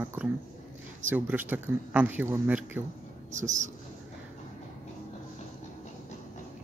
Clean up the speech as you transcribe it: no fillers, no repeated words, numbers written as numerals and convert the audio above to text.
Макрон се обръща към Ангела Меркел с.